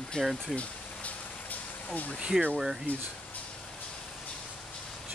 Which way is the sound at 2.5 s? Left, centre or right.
Centre.